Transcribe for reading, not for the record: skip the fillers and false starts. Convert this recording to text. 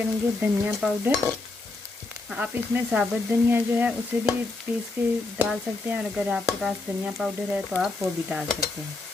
करेंगे धनिया पाउडर। आप इसमें साबुत धनिया जो है उसे भी पीस के डाल सकते हैं और अगर आपके पास धनिया पाउडर है तो आप वो भी डाल सकते हैं।